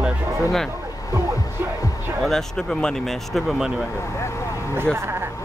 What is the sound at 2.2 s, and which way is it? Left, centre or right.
Speech, centre.